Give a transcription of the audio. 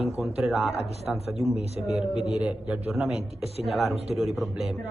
Incontrerà a distanza di un mese per vedere gli aggiornamenti e segnalare ulteriori problemi.